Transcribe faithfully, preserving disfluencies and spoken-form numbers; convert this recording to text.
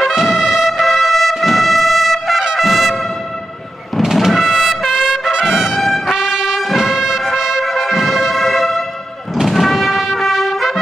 (no speech)